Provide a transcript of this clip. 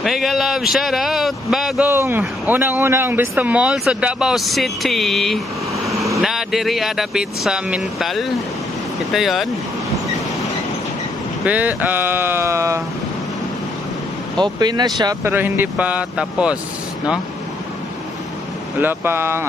Mega love shout out, bagong unang-unang Vista Mall sa Davao City na diri adapit sa Mintal. Ito yon. Open na siya pero hindi pa tapos, no? Wala pang